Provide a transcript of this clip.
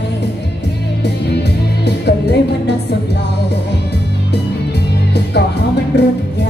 ก็เลยมานั่งสดเรา ก็เฮามันรุ่นใหญ่